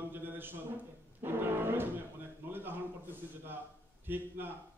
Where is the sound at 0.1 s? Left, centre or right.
Right.